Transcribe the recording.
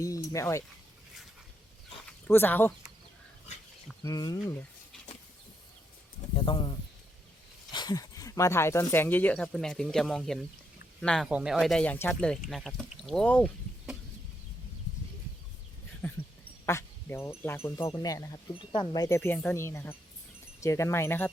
แม่อ้อย ผู้สาว เดี๋ยวต้อง มาถ่ายตอนแสงเยอะๆครับคุณแม่ถึงจะมองเห็น หน้าของแม่อ้อยได้อย่างชัดเลยนะครับโว้ว ไปเดี๋ยวลาคุณพ่อคุณแม่นะครับ ทุกๆท่านไว้แต่เพียงเท่านี้นะครับ เจอกันใหม่นะครับ